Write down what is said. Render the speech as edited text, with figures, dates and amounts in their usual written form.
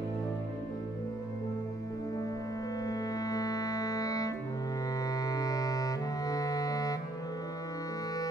(no speech)